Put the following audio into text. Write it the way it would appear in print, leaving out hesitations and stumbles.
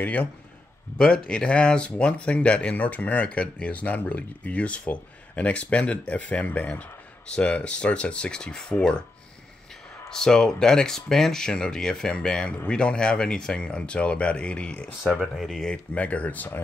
Radio, but it has one thing that in North America is not really useful, an expanded FM band. So it starts at 64. So that expansion of the FM band, we don't have anything until about 87, 88 megahertz.